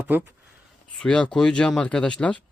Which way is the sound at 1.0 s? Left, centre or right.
Centre.